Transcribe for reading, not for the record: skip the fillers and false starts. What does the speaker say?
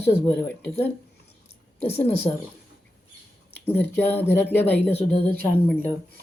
असंच बरं वाटतं. तर तसं नसावं. घरातल्या बाईलासुद्धा जर छान म्हणलं.